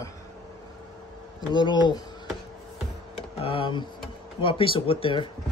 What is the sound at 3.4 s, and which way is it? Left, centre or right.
Speech, centre.